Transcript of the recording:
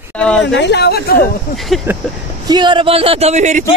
के गरेर बस्छ तपाईँ फेरि?